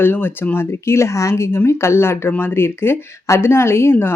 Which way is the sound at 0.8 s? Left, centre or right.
Left.